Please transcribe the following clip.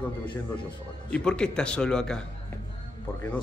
Construyendo yo solo. ¿Y por qué estás solo acá? Porque no